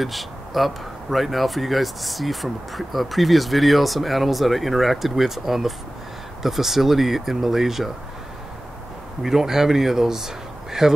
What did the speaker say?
Up right now for you guys to see from a previous video, some animals that I interacted with on the facility in Malaysia. We don't have any of those heavily.